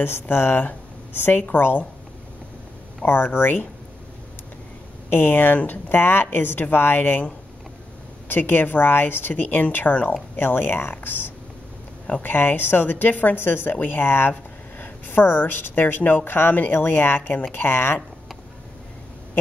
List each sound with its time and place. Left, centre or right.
0.0 s a woman's voice: left
3.1 s speech: left
5.1 s a woman's voice: left
8.3 s a woman's voice: left